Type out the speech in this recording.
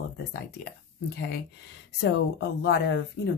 Of this idea. Okay. So a lot of, you know,